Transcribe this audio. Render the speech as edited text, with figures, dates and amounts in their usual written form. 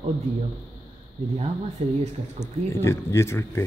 Oddio, vediamo se riesco a scoprirlo. Dietro il.